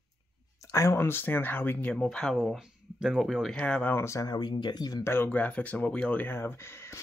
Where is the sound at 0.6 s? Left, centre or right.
Left.